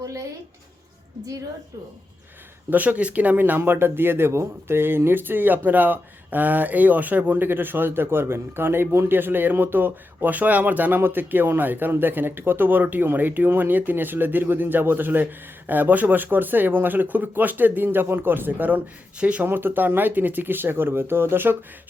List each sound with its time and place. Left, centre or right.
0.0 s a sound: right
2.6 s speech: right
19.5 s speech: right